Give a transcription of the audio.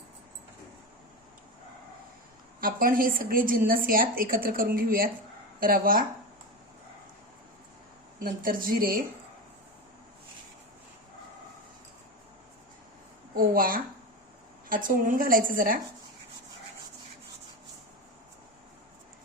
आपण हे सगळे जिन्नस यात एकत्र करून घेऊयात. रवा, नंतर जिरे, ओवा हा चोळून घालायचा जरा.